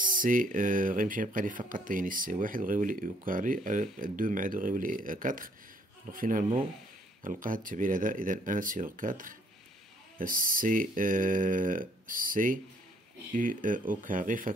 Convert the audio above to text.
C غيمشي يبقى لي فقط يعني C واحد وغيولي u carré، deux مع deux غيولي 4. Donc finalement نلقى هاد التعبير هذا، إذا 1 sur 4 C U au carré.